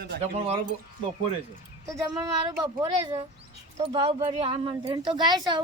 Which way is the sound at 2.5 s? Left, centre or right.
Centre.